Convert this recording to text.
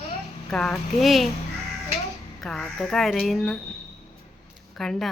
കാക്കേ, കാക്ക കരയുന്നു. കണ്ട?